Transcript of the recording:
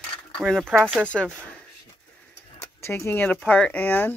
We're in the process of taking it apart and